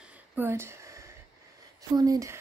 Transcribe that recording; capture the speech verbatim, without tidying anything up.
But just wanted.